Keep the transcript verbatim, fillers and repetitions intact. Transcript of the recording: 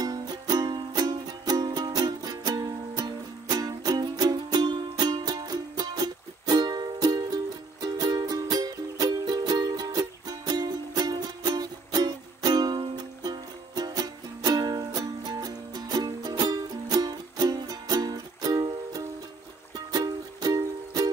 (no speech)